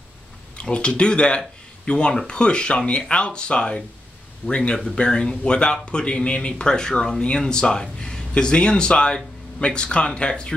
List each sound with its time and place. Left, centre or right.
0.6 s speech: left